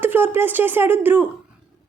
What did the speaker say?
Floor press చేశాడు ధ్రువ్.